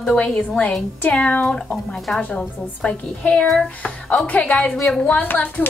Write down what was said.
The way he's laying down. Oh my gosh, I love his little spiky hair. Okay guys, we have one left to